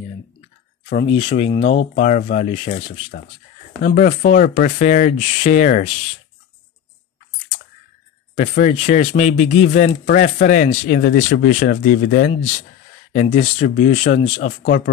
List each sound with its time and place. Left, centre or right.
1.0 s speech: left
8.4 s speech: left